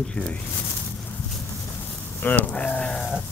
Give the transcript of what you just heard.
Okay. All right.